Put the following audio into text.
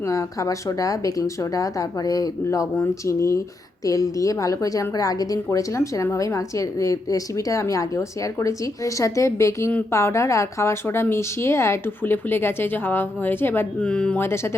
খাবার soda, baking soda, তারপরে লবণ, চিনি, তেল দিয়ে ভালো করে যেরকম করে আগের দিন করেছিলাম সেরকমভাবেই মাখছি। রেসিপিটা আমি আগেও শেয়ার করেছি। এর সাথে বেকিং পাউডার আর খাবার সোডা মিশিয়ে আর একটু ফুলে ফুলে গেছে, যে হাওয়া হয়েছে। এবার ময়দার সাথে।